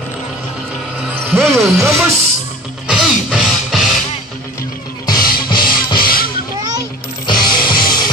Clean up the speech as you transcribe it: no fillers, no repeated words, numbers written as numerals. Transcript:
Royal number 8.